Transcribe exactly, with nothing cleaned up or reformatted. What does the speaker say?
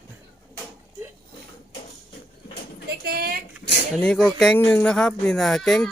เด็ก อันนี้ก็แก๊งหนึ่งนะครับนี่นะแก๊ง